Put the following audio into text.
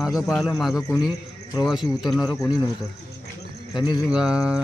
मागं पाहिलं, मागं कोणी प्रवासी उतरणारं कोणी नव्हतं. त्यांनी.